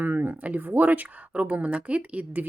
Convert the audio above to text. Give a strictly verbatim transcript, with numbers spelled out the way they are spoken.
ліворуч, робимо накид і дві.